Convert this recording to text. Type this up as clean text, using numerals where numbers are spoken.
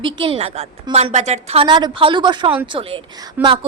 বিকেল নাগাদ মানবাজার থানার ভালোবাসা অঞ্চলের।